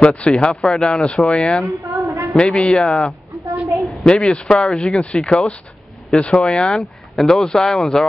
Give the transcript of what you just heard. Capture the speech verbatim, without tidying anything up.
Let's see, how far down is Hoi An? Maybe, uh, maybe as far as you can see coast is Hoi An, and those islands are